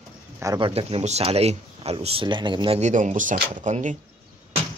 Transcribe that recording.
تعالوا بردك نبص على إيه، على القص اللي إحنا جبناها جديدة، ونبص على الكركندي.